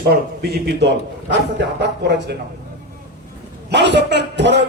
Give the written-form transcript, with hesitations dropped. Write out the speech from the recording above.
বিজেপির দল, তার সাথে আতাত করেছিলেন আপনি। মানুষ আপনার।